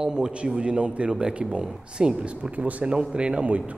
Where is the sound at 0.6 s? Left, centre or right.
Right.